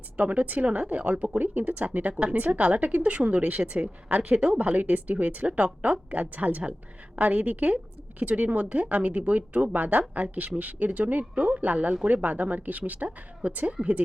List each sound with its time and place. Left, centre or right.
0.2 s speech: right